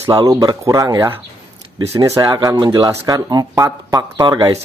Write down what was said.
Selalu berkurang ya. Di sini saya akan menjelaskan 4 faktor guys.